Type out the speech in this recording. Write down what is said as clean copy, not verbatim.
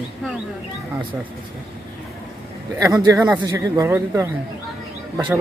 হ্যাঁ হ্যাঁ। আচ্ছা আচ্ছা আচ্ছা। তো এখন যেখানে আছে সেখানে ঘর ভাড়া দিতে হয় বাসা?